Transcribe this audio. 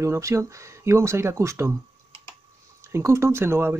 Una opción y vamos a ir a Custom. En Custom se nos va a abrir.